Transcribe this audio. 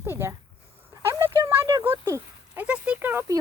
Stay there. I'm not your mother, Gotti. I just take care of you.